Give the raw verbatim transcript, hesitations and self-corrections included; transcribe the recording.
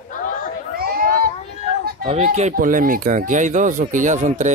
A ver, aquí hay polémica, que hay dos o que ya son tres.